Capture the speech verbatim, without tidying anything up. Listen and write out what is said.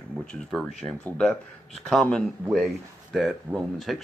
which is very shameful death. It's a common way that Romans.